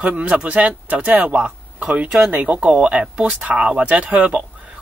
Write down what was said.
佢50% 就即係話佢將你嗰個 booster 或者 turbo。